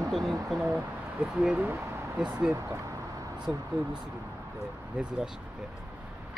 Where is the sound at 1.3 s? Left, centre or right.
Centre.